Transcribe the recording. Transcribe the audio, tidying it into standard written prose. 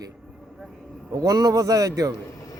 ওকে অন্য পথে যাইতে হবে।